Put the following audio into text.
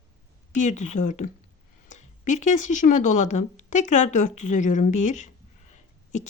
Bir düz ördüm. Bir kez şişime doladım. Tekrar 4 düz örüyorum. 1, 2,